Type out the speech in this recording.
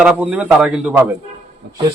যারা ফোন দিবেন তারা কিন্তু পাবেন।